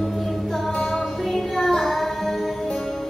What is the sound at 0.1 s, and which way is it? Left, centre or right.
Music, centre.